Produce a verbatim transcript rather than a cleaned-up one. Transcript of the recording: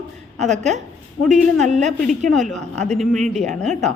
അതൊക്കെ മുടിയിൽ നല്ല പിടിക്കണമല്ലോ, അതിനും വേണ്ടിയാണ് കേട്ടോ.